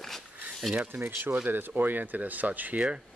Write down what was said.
And you have to make sure that it's oriented as such here.